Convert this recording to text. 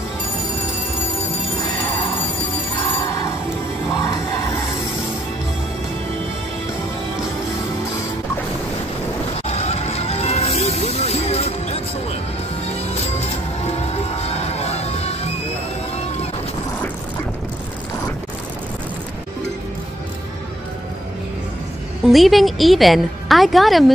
Big winner here. Excellent. Leaving even, I gotta move.